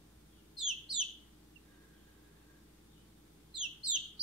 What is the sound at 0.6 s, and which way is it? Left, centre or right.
Bird, centre.